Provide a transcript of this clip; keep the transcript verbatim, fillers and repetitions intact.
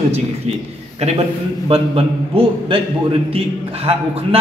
Jing ikli kare ban ban ban bu dai bu renti ha ukhna.